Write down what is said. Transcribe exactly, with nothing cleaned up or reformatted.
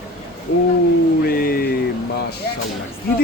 ওরে মাশাআল্লাহ, কি।